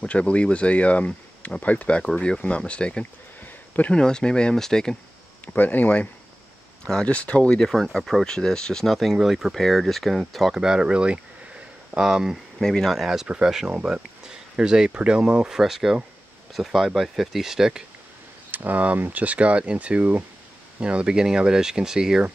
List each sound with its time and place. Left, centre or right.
0.0 s speech: centre
5.6 s speech: left
6.9 s speech: centre
7.9 s speech: centre
10.5 s speech: centre
12.6 s speech: centre
18.5 s speech: right
20.8 s speech: centre